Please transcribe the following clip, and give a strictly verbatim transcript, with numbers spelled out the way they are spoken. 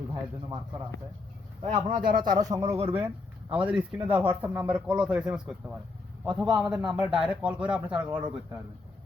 ভাইয়ের জন্য মার্ক করা আছে। তাই আপনারা যারা চারা সংগ্রহ করবেন, আমাদের স্ক্রিনে দেওয়া হোয়াটসঅ্যাপ নাম্বারে কল অথবা S M S করতে পারেন, অথবা আমাদের নাম্বারে ডাইরেক্ট কল করে আপনি চারা অর্ডার করতে পারবেন।